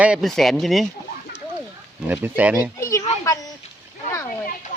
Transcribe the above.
เป็นแสนทีนี้ เนี่ย เป็นแสนนี่ ได้ยินว่า 1,500